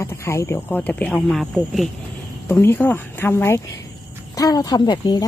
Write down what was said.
ตะไคร้เดี๋ยวก็จะไปเอามาปลูกอีก ตรงนี้ก็ทำไว้ ถ้าเราทำแบบนี้